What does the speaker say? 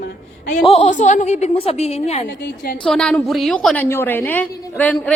Ayan. Oo, so anong ibig mo sabihin yan? Nakalagay dyan. So, nanung buri yu, kunan yu rene?